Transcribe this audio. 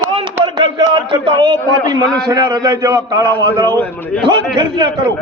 પર ગડગડાટ કરતા ઓ પાપી મનુષ્યના હૃદય જેવા કાળા વાદળાઓ, ખૂબ ગર્જના કરો.